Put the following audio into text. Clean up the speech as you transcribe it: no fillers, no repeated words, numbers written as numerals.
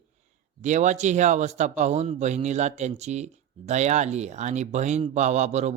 देवाची ही अवस्था पाहून बहिणीला त्यांची दया आली आणि बहीण भावाबरोबर.